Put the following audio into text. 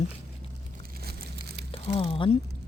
ถอน